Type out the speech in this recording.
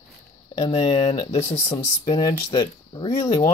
And then this is some spinach that really